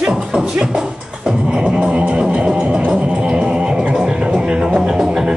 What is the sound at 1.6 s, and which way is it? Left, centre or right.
Music, right.